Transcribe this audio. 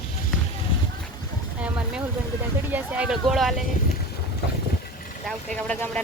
અને અમારા મેહુલભાઈ બધા ચડી જશે, આગળ ગોળો હાલે છે. આવું કંઈક આપણા ગામડા.